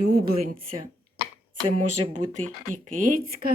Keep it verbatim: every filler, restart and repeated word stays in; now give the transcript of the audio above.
Улюбленця. Це може бути і кицька.